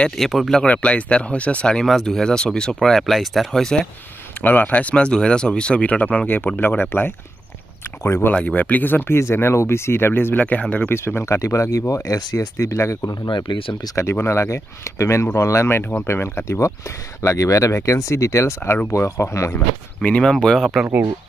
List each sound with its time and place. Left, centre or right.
0.2 s speech: centre
0.7 s speech: left
2.8 s speech: centre
4.4 s speech: left
6.2 s speech: left
6.8 s speech: left
8.4 s speech: left
9.2 s speech: left
10.3 s speech: left
10.9 s speech: left
11.2 s speech: left
16.1 s speech: left
16.4 s speech: left
20.5 s speech: centre